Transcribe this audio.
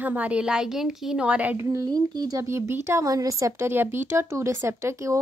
हमारे लाइगेंड की, nor adrenaline की, जब ये बीटा 1 रिसेप्टर या बीटा 2 रिसेप्टर के वो